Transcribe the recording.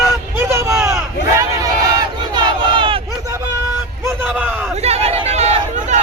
मुर्दाबाद, मुर्दाबाद, मुर्दाबाद, मुर्दाबाद.